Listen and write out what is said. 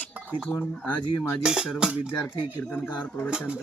तिथून आजी माजी सर्व विद्यार्थी, कीर्तनकार, प्रवचनकार.